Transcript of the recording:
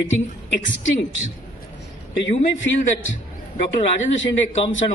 Getting extinct. You may feel that Dr. Rajendra Shende comes and